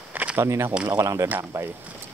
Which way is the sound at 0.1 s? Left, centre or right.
Right.